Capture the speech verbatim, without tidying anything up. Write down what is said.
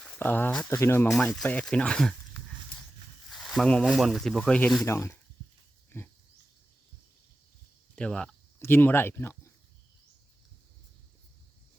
ป๊าดตัวพี่น้องหมากไม้แปลกพี่น้อง บางหมองบางบนก็สิบ่เคยเห็นพี่น้อง แต่ว่ากินบ่ได้พี่น้อง